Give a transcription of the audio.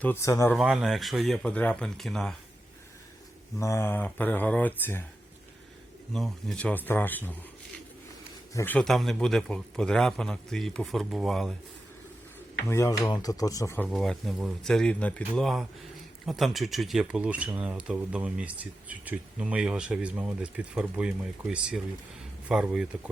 Тут все нормально, якщо є подряпинки на перегородці, ну, нічого страшного. Якщо там не буде подряпинок, то її пофарбували. Ну, я вже вам то точно фарбувати не буду. Це рідна підлога. Ну, там чуть-чуть є полущене, ото в одному місці чуть-чуть. Ну, ми його ще візьмемо десь підфарбуємо якоюсь сірою фарбою такою.